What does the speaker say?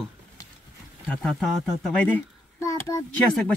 تا تا تا تا تا، وایده. چی هست؟